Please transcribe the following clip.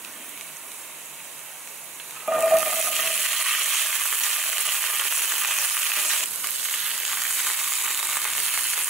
(no speech)